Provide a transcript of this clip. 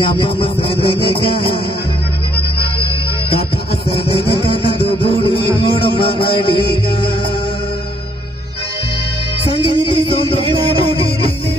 ᱧᱟᱯᱟᱢ ᱥᱟᱱᱟᱧ ᱠᱟᱱ, ᱠᱟᱛᱷᱟ ᱥᱟᱱᱟᱧ ᱠᱟᱱ ᱫᱚ ᱵᱩᱰᱷᱤ ᱦᱚᱲ ᱢᱟ ᱟᱹᱰᱤ ᱜᱟᱱ᱾ ᱥᱟᱺᱜᱤᱧ ᱫᱤᱥᱚᱢ ᱯᱮᱲᱟ ᱵᱩᱰᱷᱤ ᱫᱤᱞᱤ